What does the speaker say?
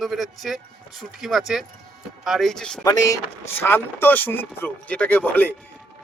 বেরোচ্ছে শুটকি মাছের। আর এই যে মানে শান্ত সমুদ্র যেটাকে বলে।